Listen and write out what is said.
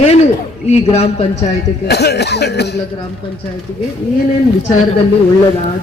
ಏನು ಈ ಗ್ರಾಮ ಪಂಚಾಯತಿಗೆ, ಮಂಗಲ ಗ್ರಾಮ ಪಂಚಾಯತಿಗೆ ಏನೇನು ವಿಚಾರದಲ್ಲಿ ಒಳ್ಳೇದಾಗಿದೆ.